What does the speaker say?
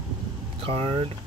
Card.